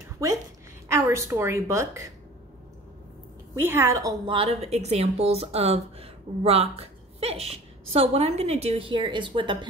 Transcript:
With our storybook, we had a lot of examples of rock fish. So what I'm going to do here is with a